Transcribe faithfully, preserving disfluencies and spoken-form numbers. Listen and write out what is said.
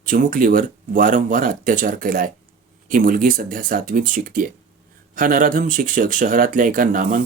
चिमुकलीवर वारंवार अत्याचार केलाय. ही मुलगी सध्या सातवीत शिकतीये. हा नराधम शिक्षक शहरातल्या एका नामांकित.